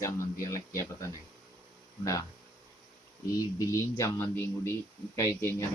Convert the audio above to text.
ചമ്മന്തി ഇളക്കിയപ്പോൾ തന്നെ എന്താ ഈ ഇഡ്ഡലിയും ചമ്മന്തിയും കൂടി കഴിച്ചു കഴിഞ്ഞാൽ.